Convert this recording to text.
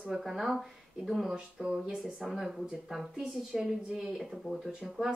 Свой канал и думала, что если со мной будет там 1000 людей, это будет очень классно.